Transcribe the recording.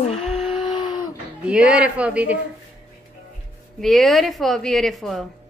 Beautiful, beautiful. Beautiful, beautiful.